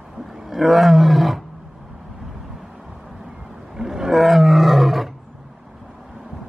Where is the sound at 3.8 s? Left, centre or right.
Right.